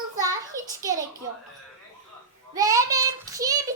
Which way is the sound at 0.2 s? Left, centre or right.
Centre.